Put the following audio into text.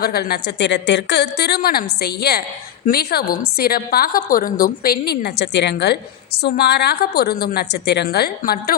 அவர்கள் நட்சத்திரத்திற்கு திருமணம் செய்ய மிகவும் சிறப்பாக பொருந்தும் பெண்ணின் நட்சத்திரங்கள், சுமாராக பொருந்தும் நட்சத்திரங்கள் மற்றும்.